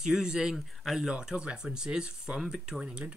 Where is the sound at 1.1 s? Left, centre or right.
Centre.